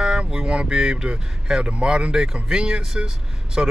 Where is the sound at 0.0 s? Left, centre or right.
Centre.